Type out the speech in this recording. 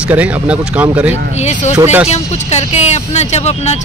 करें, अपना कुछ काम करें। ये सोचते हैं कि हम कुछ करके अपना जब अपना।